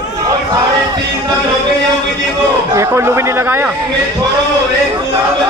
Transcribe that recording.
और 3.5 साल हो गए योगी जी को। एक उल्लू भी नहीं लगाया। छोड़ो, एक।